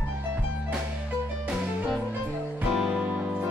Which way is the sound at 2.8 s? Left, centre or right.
Centre.